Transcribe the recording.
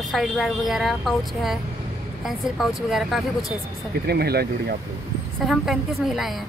Side bag वगैरह, pouch है, pencil pouch वगैरह, काफ़ी कुछ है इसमें सर। कितनी महिलाएं जुड़ी हैं आप लोग? सर हम 35 महिलाएं हैं।